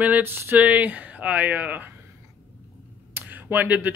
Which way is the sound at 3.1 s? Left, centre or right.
Right.